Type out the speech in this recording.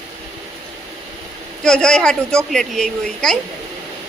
જો જય હાટું ચોકલેટ લઈ આવ્યો ઈ કાંઈ.